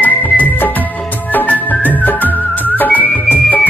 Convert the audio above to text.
(no speech)